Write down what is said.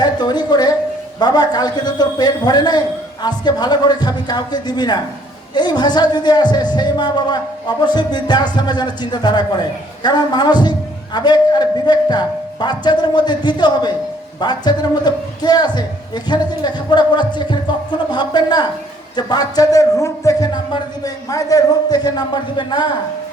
তৈরি করে, বাবা কালকে তো তোর পেট ভরে নাই, আজকে ভালো করে খাবি, কাউকে দিবি না, এই ভাষা যদি আসে, সেই মা বাবা অবশ্যই বৃদ্ধাশ্রমে যেন চিন্তাধারা করে। কারণ মানসিক আবেগ আর বিবেকটা বাচ্চাদের মধ্যে দিতে হবে। বাচ্চাদের মধ্যে কে আছে, এখানে যে লেখাপড়া করাচ্ছে, এখানে কখনো ভাববেন না যে বাচ্চাদের রূপ দেখে নাম্বার দিবে, মায়েদের রূপ দেখে নাম্বার দিবে না।